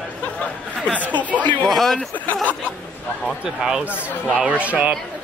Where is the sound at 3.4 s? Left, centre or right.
Centre.